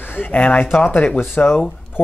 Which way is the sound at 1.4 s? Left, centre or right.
Left.